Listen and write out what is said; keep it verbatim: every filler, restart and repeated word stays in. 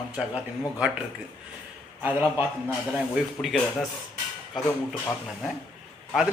God என்னமோ God இருக்குது. அதெல்லாம் பார்த்துருந்தேன். அதெல்லாம் எங்கள் ஒய்ஃப் பிடிக்காது. அதான் கதவை மூட்டு பார்த்துன்னு. அது.